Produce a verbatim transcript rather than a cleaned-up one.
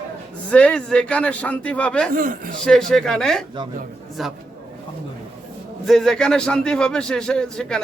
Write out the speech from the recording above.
যে যেখানে শান্তি পাবে সে সেখানে যাবে, যে যেখানে শান্তি পাবে সে সেখানে।